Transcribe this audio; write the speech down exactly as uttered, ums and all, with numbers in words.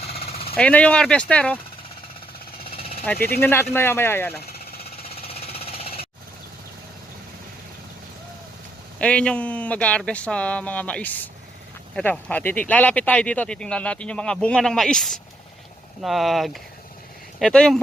Ayun na yung harvester, oh. Ay, titingnan natin maya maya yan, ah. Ayun yung mag-harvest sa mga mais. Ito, ah, titi- lalapit tayo dito, titingnan natin yung mga bunga ng mais. Nag Ito yung